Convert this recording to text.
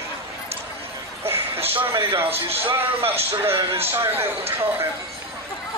There's so many dances, so much to learn in so little time.